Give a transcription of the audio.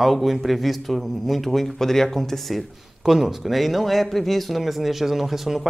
Algo imprevisto, muito ruim que poderia acontecer conosco, né? E não é previsto, não, minhas energias eu não ressono com